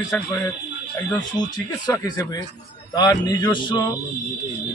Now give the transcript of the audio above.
করে একজন সুচিকিৎসক হিসেবে তার নিজস্ব।